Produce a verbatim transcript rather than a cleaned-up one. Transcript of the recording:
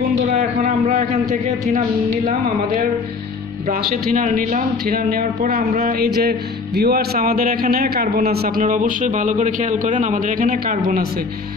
বন্ধুরা, এখন আমরা এখান থেকে থিনার নিলাম, আমাদের ব্রাশে থিনার নিলাম। থিনার নেওয়ার পরে আমরা এই যে ভিউয়ার্স, আমাদের এখানে কার্বন আছে, আপনারা অবশ্যই ভালো করে খেয়াল করেন, আমাদের এখানে কার্বন আছে।